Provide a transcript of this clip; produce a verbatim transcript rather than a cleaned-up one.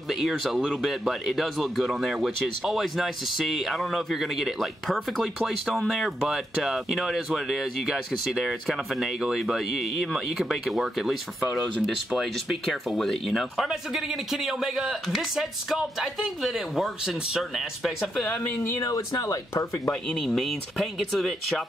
The ears a little bit, but it does look good on there, which is always nice to see. I don't know if you're going to get it like perfectly placed on there, but uh, you know, it is what it is. You guys can see there, it's kind of finagly, but you, you, you can make it work, at least for photos and display. Just be careful with it, you know? All right, man, so getting into Kenny Omega, this head sculpt, I think that it works in certain aspects. I feel, I mean, you know, it's not like perfect by any means. Paint gets a bit choppy.